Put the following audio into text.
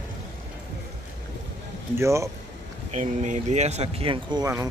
Yo en mis días aquí en Cuba.